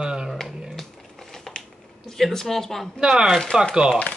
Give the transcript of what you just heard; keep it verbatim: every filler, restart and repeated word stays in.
Right, yeah. Let's get the smallest one. No, fuck off.